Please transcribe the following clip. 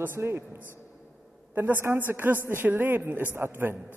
Lebens. Denn das ganze christliche Leben ist Advent.